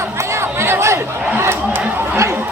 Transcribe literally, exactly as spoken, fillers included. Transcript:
ไปแล้วไปแล้วเว้ย